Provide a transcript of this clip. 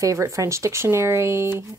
Favorite French dictionary.